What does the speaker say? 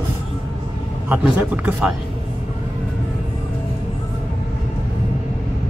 Hat mir sehr gut gefallen.